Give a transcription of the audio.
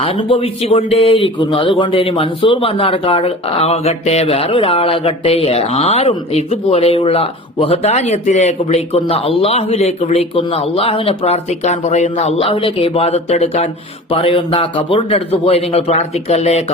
അനുഭവിച്ചു കൊണ്ടേയിരിക്കുന്നു. അതുകൊണ്ട് ഇനി മൻസൂർ മണ്ണാർക്കാട് ആകട്ടെ വേറൊരാളാകട്ടെ ആരും ഇതുപോലെയുള്ള വഹ്ദാനിയത്തിലേക്ക് വിളിക്കുന്ന, അള്ളാഹുവിലേക്ക് വിളിക്കുന്ന, അള്ളാഹുവിനെ പ്രാർത്ഥിക്കാൻ പറയുന്ന, അള്ളാഹുവിലേക്ക് ഇബാദത്തെടുക്കാൻ പറയുന്ന, ഖബറിന്റെ അടുത്ത് പോയി നിങ്ങൾ പ്രാർത്ഥിക്കല്ലേ,